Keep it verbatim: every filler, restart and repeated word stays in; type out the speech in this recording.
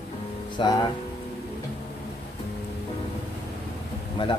Sa malaki.